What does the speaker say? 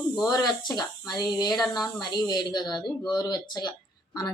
గోరువెచ్చగా, మరి వేడన్నా మరీ వేడిగా కాదు, గోరువెచ్చగా మనం.